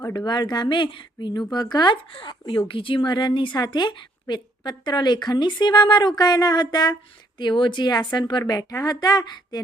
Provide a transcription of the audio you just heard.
અડવાળ ગામે વિનુ ભગત યોગીજી મહારાજની સાથે પત્રલેખનની સેવામાં રોકાયેલા હતા. તેઓ જે આસન પર બેઠા હતા તે.